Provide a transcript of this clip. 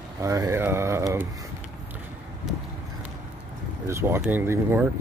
I'm just walking, leaving work.